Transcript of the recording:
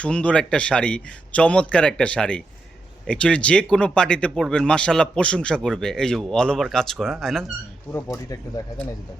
সুন্দর একটা শাড়ি, চমৎকার একটা শাড়ি। অ্যাকচুয়ালি যে কোনো পার্টিতে পরবেন, মাশাআল্লাহ প্রশংসা করবে। এই যে অল ওভার কাজ করা, তাই না? পুরো বডিটা একটু দেখা দেন, এই যে দেখেন।